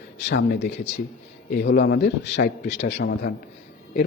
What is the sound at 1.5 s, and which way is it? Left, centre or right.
A man's voice, left.